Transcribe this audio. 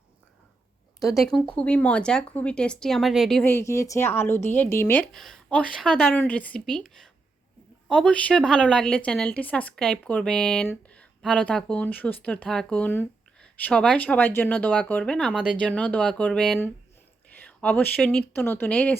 তো দেখুন খুবই মজা, খুবই টেস্টি আমার রেডি হয়ে গিয়েছে আলু দিয়ে ডিমের অসাধারণ রেসিপি। অবশ্যই ভালো লাগলে চ্যানেলটি সাবস্ক্রাইব করবেন। ভালো থাকুন, সুস্থ থাকুন, সবাই সবার জন্য দোয়া করবেন, আমাদের জন্য দোয়া করবেন। অবশ্যই নিত্য নতুন এই।